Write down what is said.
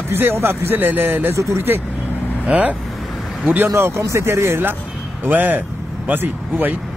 On va accuser les autorités. Hein? Vous dire non, comme c'était là. Ouais, voici, vous voyez.